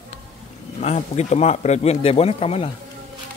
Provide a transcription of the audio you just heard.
Más, un poquito más, pero de buena está buena.